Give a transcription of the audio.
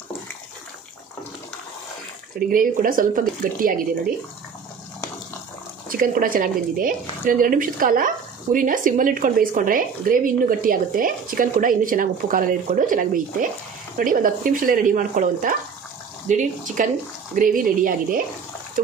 ನೋಡಿ, ಗ್ರೇವಿ ಕೂಡ ಸ್ವಲ್ಪ ಗಟ್ಟಿಯಾಗಿದೆ. ನೋಡಿ, ಚಿಕನ್ ಕೂಡ ಚೆನ್ನಾಗಿ ಬೆಂದಿದೆ. ಇನ್ನೊಂದು 2 ನಿಮಿಷದ ಕಾಲ ಉರಿನ ಸಿಮ್ಮಲ್ಲಿ ಇಟ್ಕೊಂಡು ಬೇಯಿಸ್ಕೊಂಡ್ರೆ ಗ್ರೇವಿ ಇನ್ನೂ ಗಟ್ಟಿಯಾಗುತ್ತೆ. ಚಿಕನ್ ಕೂಡ ಇನ್ನೂ ಚೆನ್ನಾಗಿ ಉಪ್ಪು ಖಾರ ಇಟ್ಕೊಂಡು ಚೆನ್ನಾಗಿ ಬೇಯುತ್ತೆ. ನೋಡಿ, ಒಂದು 10 ನಿಮಿಷದಲ್ಲೇ ರೆಡಿ ಮಾಡ್ಕೊಳ್ಳುವಂಥ ದಿಢೀರ್ ಚಿಕನ್ ಗ್ರೇವಿ ರೆಡಿಯಾಗಿದೆ.